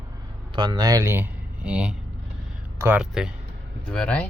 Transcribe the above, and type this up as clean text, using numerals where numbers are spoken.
Панелі і карти дверей.